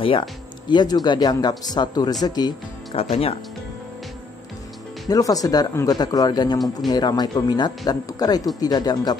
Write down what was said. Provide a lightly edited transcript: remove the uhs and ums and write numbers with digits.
Ia juga dianggap satu rezeki, katanya. Neelofa sedar anggota keluarganya mempunyai ramai peminat dan perkara itu tidak dianggap.